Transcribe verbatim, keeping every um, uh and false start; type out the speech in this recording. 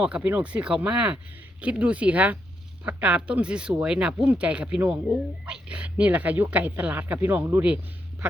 อกค่ะพี่น้องซื้อเขามาคิดดูสิคะผักกาดต้นสวยๆน่าภูมิใจค่ะพี่น้องโอ้ยนี่แหละค่ะอยู่ไกลตลาดค่ะพี่น้องดูดิผัก